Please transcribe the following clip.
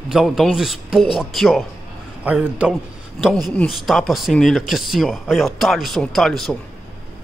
Dá uns esporros aqui, ó. Aí dá uns tapas assim nele aqui assim, ó. Aí, ó, Thalisson, Thalisson.